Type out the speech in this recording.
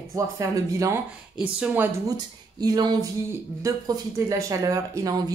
Pour pouvoir faire le bilan. Et ce mois d'août, il a envie de profiter de la chaleur, il a envie.